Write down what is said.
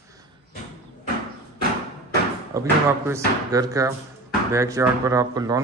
अभी हम आपको इस घर का बैक यार्ड पर आपको लॉन।